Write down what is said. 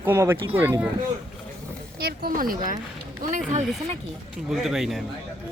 কমাবা কি করে নিব? এরকমও নিবা। অনেক ঝাল দিছে নাকি? বলতে পারি না আমি।